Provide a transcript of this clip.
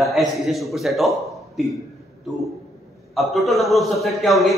S is a superset of T. तो अब total number of subset क्या होंगे?